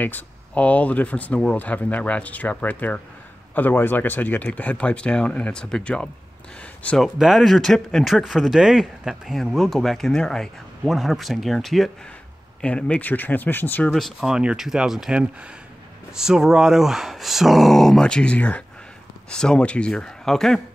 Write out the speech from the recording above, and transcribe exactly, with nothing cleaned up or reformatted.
Makes all the difference in the world having that ratchet strap right there. Otherwise, like I said, you gotta take the head pipes down and it's a big job. So that is your tip and trick for the day. That pan will go back in there. I one hundred percent guarantee it. And it makes your transmission service on your two thousand ten Silverado so much easier. So much easier. Okay.